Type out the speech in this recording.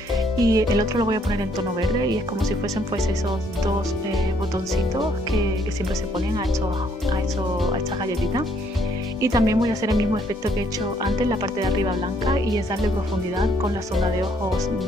Y el otro lo voy a poner en tono verde y es como si fuesen pues esos dos botoncitos que siempre se ponen a estas galletitas. Y también voy a hacer el mismo efecto que he hecho antes en la parte de arriba blanca, y es darle profundidad con la sombra de ojos.